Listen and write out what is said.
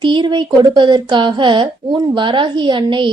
தீர்வை கொடுப்பதற்காக உன் வராகி அன்னை.